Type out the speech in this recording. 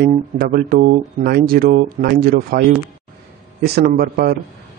92290905 इस नंबर पर।